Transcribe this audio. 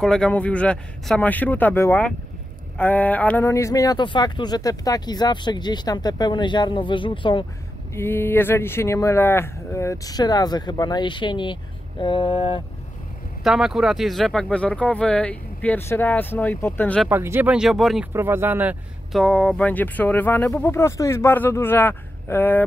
Kolega mówił, że sama śruta była, ale no nie zmienia to faktu, że te ptaki zawsze gdzieś tam te pełne ziarno wyrzucą i jeżeli się nie mylę, 3 razy chyba na jesieni. Tam akurat jest rzepak bezorkowy, pierwszy raz, no i pod ten rzepak, gdzie będzie obornik wprowadzany, to będzie przeorywany, bo po prostu jest bardzo duża